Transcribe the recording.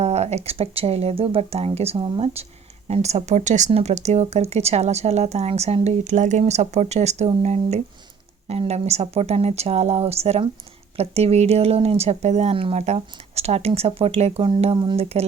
Expect చేయలేదు. But thank you so much. And support చేస్తున్న ప్రతి ఒక్కరికి చాలా చాలా thanks అండి. ఇట్లాగే మీ సపోర్ట్ చేస్తూ ఉండండి. And me support అనేది చాలా అవసరం. ప్రతి వీడియోలో నేను చెప్పేదే అనమాట, స్టార్టింగ్ సపోర్ట్ లేకుండా ముందుకెళ్ళ.